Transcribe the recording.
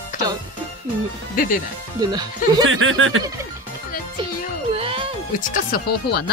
ちゃう。出てない。出ない。打ち勝つ方法は。